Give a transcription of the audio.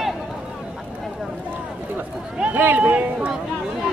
ଖେଲ ବେ।